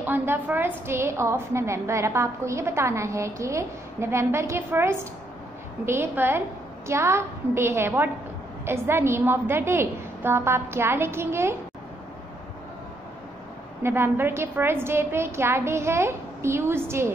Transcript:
On the first day of November. अब आपको ये बताना है कि नवंबर के फर्स्ट डे पर क्या डे है, what is the name of the day. तो आप क्या लिखेंगे? नवंबर के फर्स्ट डे पे क्या डे है? ट्यूसडे।